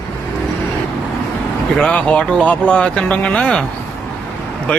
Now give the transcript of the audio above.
ఇక్కడ హోటల్ లోపల తినడం కన్నా బయట.